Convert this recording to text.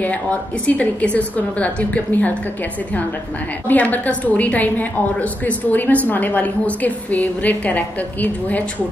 है और इसी तरीके से उसको मैं बताती हूँ कि अपनी हेल्थ का कैसे ध्यान रखना है। अभी एम्बर का स्टोरी टाइम है और उसकी स्टोरी मैं सुनाने वाली हूँ उसके फेवरेट कैरेक्टर की, जो है छोटा।